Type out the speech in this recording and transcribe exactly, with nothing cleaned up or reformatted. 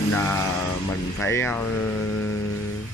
Là mình phải uh,